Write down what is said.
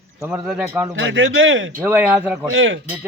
તમારે દાદા કાંડું વેવાય હાથ રાખો.